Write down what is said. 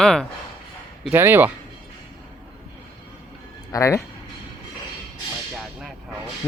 อยู่แถวนี้ป่ะ อะไรนะ มาจากหน้าเขา